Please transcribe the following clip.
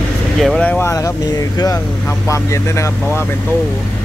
สังเกตว่าได้ว่านะครับมีเครื่องทำความเย็นด้วยนะครับ เพราะว่าเป็นตู้